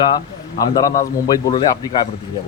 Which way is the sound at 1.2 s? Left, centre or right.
Centre.